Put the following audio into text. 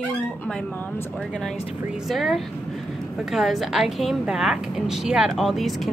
My mom's organized freezer, because I came back and she had all these